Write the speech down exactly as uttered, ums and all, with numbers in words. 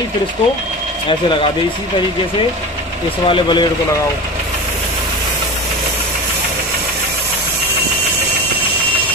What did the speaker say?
फिर इसको ऐसे लगा दे। इसी तरीके से इस वाले ब्लेड को लगाओ।